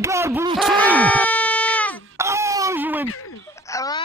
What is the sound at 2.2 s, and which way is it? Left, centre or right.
Wail, centre.